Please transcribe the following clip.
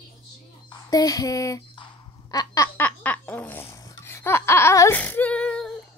Tehe.